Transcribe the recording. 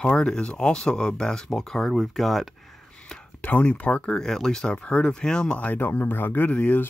Card is also a basketball card. We've got Tony Parker. At least I've heard of him. I don't remember how good it is,